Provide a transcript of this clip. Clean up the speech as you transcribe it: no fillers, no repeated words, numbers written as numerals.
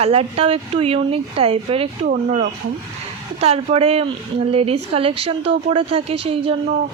কালারটাও একটু ইউনিক টাইপের, একটু অন্যরকম। তারপরে লেডিস কালেকশন তো ওপরে থাকে, সেই জন্য।